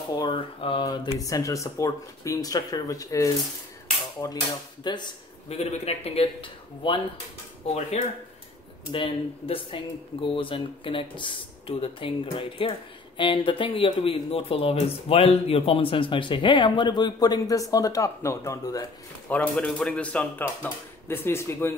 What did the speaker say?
For the center support beam structure, which is oddly enough this. We're going to be connecting it one over here, then this thing goes and connects to the thing right here. And the thing you have to be noteful of is, while your common sense might say, hey, I'm going to be putting this on the top. No, don't do that. Or I'm going to be putting this on top. No, this needs to be going